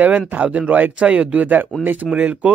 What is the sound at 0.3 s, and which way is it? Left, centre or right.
Speech, right.